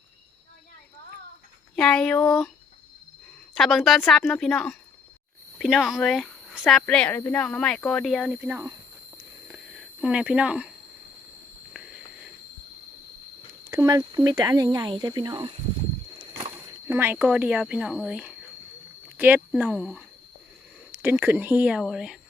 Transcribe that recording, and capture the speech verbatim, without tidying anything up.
ใหญ่อยู่ ถ้าเบิ่งตอนซับเนาะพี่น้อง พี่น้องเลยซับแล้วเลยพี่น้องหน้องใหม่กอเดียวนี่พี่น้อง ตรงไหนพี่น้อง คือมันมีแต่อันใหญ่ๆใช่พี่น้อง หน่อไม้กอเดียวพี่น้องเลย เจ็ดหน่อ จนขึ้นเหี่ยวเลย